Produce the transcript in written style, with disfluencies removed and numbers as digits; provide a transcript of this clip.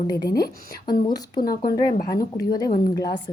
ಹಾಕ್ಕೊಂಡಿದ್ದೀನಿ. ಒಂದು 3 ಸ್ಪೂನ್ ಹಾಕ್ಕೊಂಡ್ರೆ ಭಾನು ಕುಡಿಯೋದೇ ಒಂದು ಗ್ಲಾಸ್.